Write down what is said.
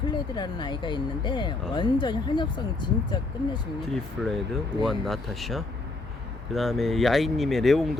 플레드라는 아이가 있는데 완전히 환엽성 진짜 끝내줍니다. 트리플레드, 오한 나타샤. 그 다음에 야이님의 레옹도.